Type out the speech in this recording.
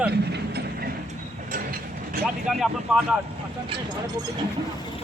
या ठिकाणी आपण पाहत आहात, असंख्य झाडं तोडली.